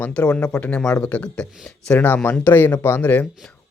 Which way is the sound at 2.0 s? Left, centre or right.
Left.